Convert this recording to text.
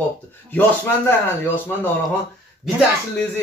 Yoshmanda hali, yoshmanda onaxon. Bitta ashulangizni.